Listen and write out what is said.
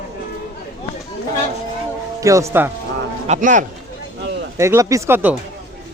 কি অবস্থা আপনার? এগুলা পিস কত?